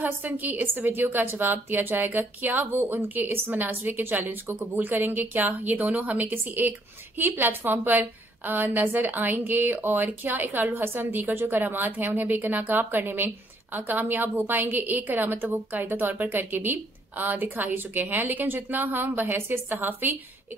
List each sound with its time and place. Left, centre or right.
0.0 s a woman's voice: right